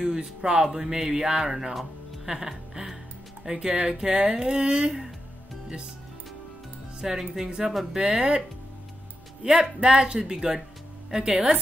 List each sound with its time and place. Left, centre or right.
0.0 s speech: centre
2.2 s music: centre
3.5 s speech: centre
7.0 s speech: centre
9.4 s speech: centre